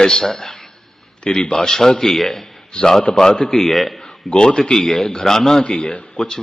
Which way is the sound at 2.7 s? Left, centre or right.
Left.